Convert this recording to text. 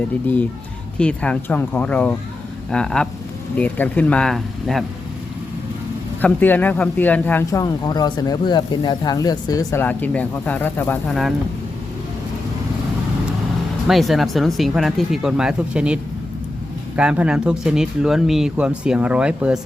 ดีๆ ที่ทางช่องของเรา อัปเดตกันขึ้นมานะครับ คำเตือนนะครับคำเตือนทางช่องของเราเสนอเพื่อเป็นแนวทางเลือกซื้อสลากกินแบ่งของทางรัฐบาลเท่านั้น ไม่สนับสนุนสิ่งพนันที่ผิดกฎหมายทุกชนิด การพนันทุกชนิดล้วนมีความเสี่ยง100%